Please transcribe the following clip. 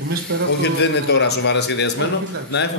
Όχι ότι δεν είναι τώρα σοβαρά σχεδιασμένο, να έχουμε.